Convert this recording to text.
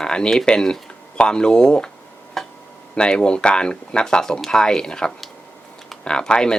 อันนี้เป็นความรู้ ในวงการนักสะสมไพ่นะครับ ไพ่มัน